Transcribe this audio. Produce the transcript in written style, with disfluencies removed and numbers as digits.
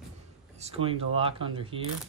It's going to lock under here.